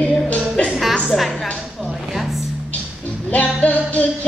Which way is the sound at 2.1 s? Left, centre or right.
Centre.